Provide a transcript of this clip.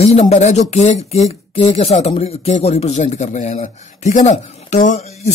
Number है जो के साथ हम के को रिप्रेजेंट कर रहे हैं ना, ठीक है ना। तो।